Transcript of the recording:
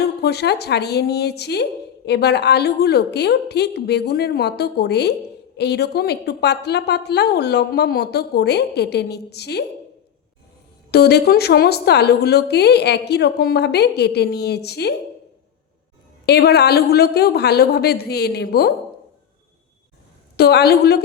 খোসা ছাড়িয়ে নিয়েছি। এবার আলুগুলোকেও ঠিক বেগুনের মতো করেই এইরকম একটু পাতলা পাতলা ও লম্বা মতো করে কেটে নিচ্ছি। তো দেখুন, সমস্ত আলুগুলোকেই একই রকমভাবে কেটে নিয়েছি। এবার আলুগুলোকেও ভালোভাবে ধুয়ে নেব। তো আলুগুলোকে